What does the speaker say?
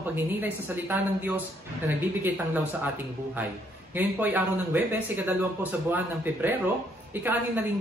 Pagninilay sa salita ng Diyos na nagbibigay tanglaw sa ating buhay. Ngayon po ay araw ng Huwebes, ika-20 sa buwan ng Pebrero, ika-6 na linggo.